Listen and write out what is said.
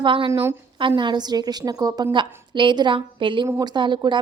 నన్ను అన్నాడు శ్రీకృష్ణ కోపంగా. లేదురా, పెళ్లి ముహూర్తాలు కూడా.